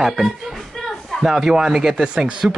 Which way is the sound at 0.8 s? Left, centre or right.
Centre.